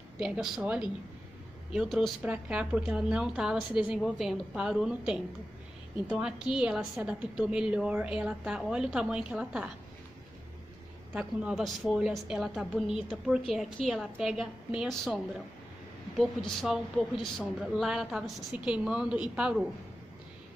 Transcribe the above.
Pega sol ali. Eu trouxe pra cá porque ela não tava se desenvolvendo, parou no tempo. Então aqui ela se adaptou melhor, ela tá, olha o tamanho que ela tá. Tá com novas folhas, ela tá bonita, porque aqui ela pega meia sombra. Um pouco de sol, um pouco de sombra. Lá ela tava se queimando e parou.